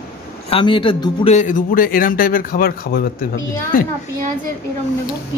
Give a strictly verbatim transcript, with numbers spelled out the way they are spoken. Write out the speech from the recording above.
আমি এটা দুপুরে দুপুরে এরম টাইপের খাবার খাবো এবার তুই ভাবছি। না, পেঁয়াজের এরম নেবো।